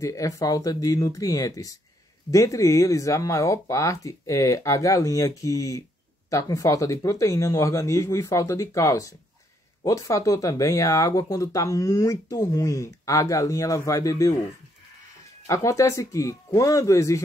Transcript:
É falta de nutrientes. Dentre eles, a maior parte é a galinha que está com falta de proteína no organismo e falta de cálcio. Outro fator também é a água quando está muito ruim. A galinha ela vai beber ovo. Acontece que quando existe